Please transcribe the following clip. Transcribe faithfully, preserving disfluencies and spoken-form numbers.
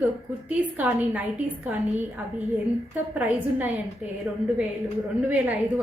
కుర్తీస్ కానీ నైటీస్ కానీ అవి ఎంత ప్రైస్ ఉన్నాయంటే రెండు వేలు, రెండు వేల ఐదు.